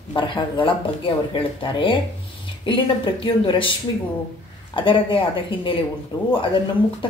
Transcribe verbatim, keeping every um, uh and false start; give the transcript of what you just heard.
ಬರಹಗಳ ಬಗ್ಗೆ ಅವರು ಹೇಳುತ್ತಾರೆ. ಇಲ್ಲಿನ ಪ್ರತಿಯೊಂದು ರಶ್ಮಿಗೂ ಅದರದೇ ಆದ ಹಿನ್ನೆಲೆ ಉಂಟು. ಅದನ್ನು ಮುಕ್ತ.